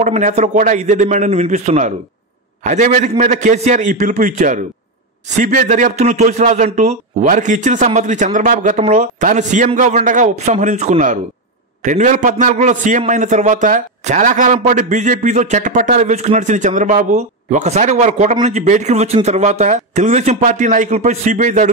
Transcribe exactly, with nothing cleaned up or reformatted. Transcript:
కూటమి నేతలు కూడా ఇదే డిమాండ్ను వినిపిస్తున్నారు. అదే వేదిక మీద కేసీఆర్ ఈ పిలుపు ఇచ్చారు. సిబిఐ దర్యాప్తును తోసిరాజంటూ వారికి ఇచ్చిన సమ్మతిని చంద్రబాబు గతంలో తాను సీఎంగా ఉండగా ఉపసంహరించుకున్నారు. రెండు వేల పద్నాలుగులో సీఎం అయిన తర్వాత చాలా కాలం పాటు బీజేపీతో చట్టపట్టాలు వేసుకుని నడిచిన చంద్రబాబు ఒకసారి వారు కూటమి నుంచి బయటికి వచ్చిన తర్వాత తెలుగుదేశం పార్టీ నాయకులపై సిబిఐ దాడులు.